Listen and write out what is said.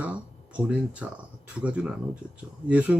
보낸 자 두 가지로 나눠졌죠. 예수.